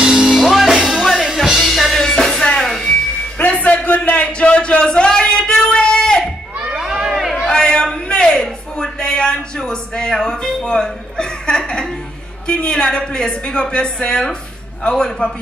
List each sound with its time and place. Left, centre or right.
0.0 s music: centre
0.4 s music: centre
3.3 s a sound: left
6.6 s crowd: centre
7.4 s a sound: centre
12.4 s a woman's voice: centre